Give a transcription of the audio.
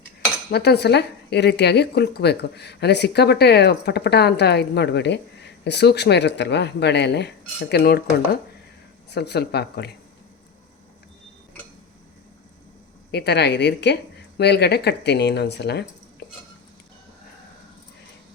ಮತ್ತೊಂದು ಸಲ ಈ ರೀತಿಯಾಗಿ ಕುಲ್ಕಬೇಕು. ಅಂದರೆ ಸಿಕ್ಕಾಪಟ್ಟೆ ಪಟಪಟ ಅಂತ ಇದು ಮಾಡಬೇಡಿ, ಸೂಕ್ಷ್ಮ ಇರುತ್ತಲ್ವ ಬಾಳೆ ಎಲೆ, ಅದಕ್ಕೆ ನೋಡಿಕೊಂಡು ಸ್ವಲ್ಪ ಸ್ವಲ್ಪ ಹಾಕ್ಕೊಳ್ಳಿ. ಈ ಥರ ಆಗಿದೆ. ಇದಕ್ಕೆ ಮೇಲ್ಗಡೆ ಕಟ್ತೀನಿ ಇನ್ನೊಂದು ಸಲ.